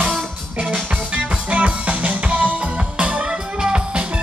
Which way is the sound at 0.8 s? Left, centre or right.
Right.